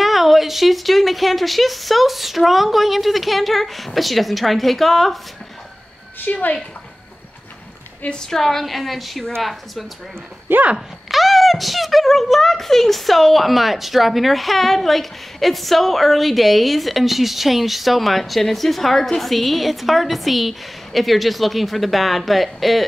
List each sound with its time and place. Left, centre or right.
0.0 s speech: centre
6.1 s speech: left
8.1 s speech: centre
10.5 s speech: right
11.1 s speech: centre